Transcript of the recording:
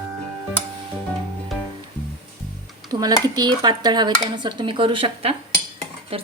तुम्हाला किती पातळ हवे त्यानुसार तुम्ही करू शकता. तर.